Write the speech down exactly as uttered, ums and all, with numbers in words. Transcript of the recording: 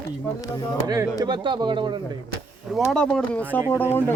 ഒരു എട്ട് പത്ത് അപകടം ഇവിടെ ഉണ്ട്. ഒരുപാട് അപകടം, ദിവസം അപകടമുണ്ട്.